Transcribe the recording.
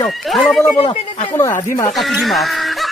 বলা বলা বলা, আকৌ নহয়, আধি মাহ কাটি দিম।